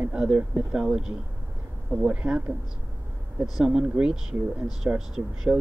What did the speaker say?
And other mythology of what happens, that someone greets you and starts to show.